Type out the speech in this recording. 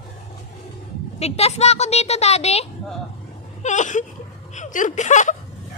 Ligtas ba ako dito, Daddy? Oo. Sure ka?